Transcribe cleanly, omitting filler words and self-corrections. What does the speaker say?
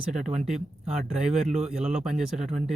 చేసేటటువంటి డ్రైవర్లు, ఇళ్లలో పనిచేసేటటువంటి.